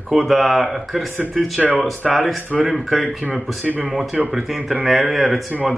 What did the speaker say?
Tako da, kar se tiče ostalih stvari, ki me posebej motijo pri tem trenerju, je recimo,